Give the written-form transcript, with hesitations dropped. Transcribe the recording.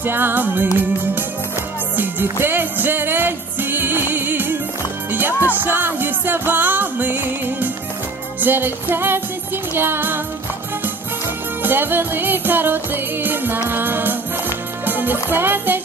Ми всіх дітей джерельці, я пишаюся вами. Джерельце — це сім'я, це велика родина. І несете.